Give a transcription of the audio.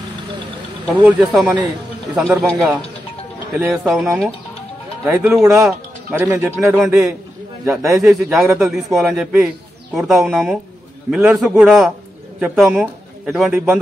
కొనుగోలు చేస్తామని ఈ సందర్భంగా తెలియజేస్తా ఉన్నాము. రైతులు కూడా మరి మేము చెప్పినటువంటి దయచేసి జాగ్రత్తలు తీసుకోవాలని చెప్పి కోరుతా ఉన్నాము. మిల్లర్స్ కూడా చెప్తాము, ఎటువంటి ఇబ్బందులు.